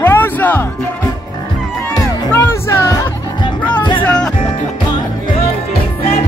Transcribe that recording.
Rosa! Rosa! Rosa!